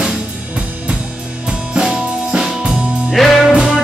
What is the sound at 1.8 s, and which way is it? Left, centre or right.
Music, centre.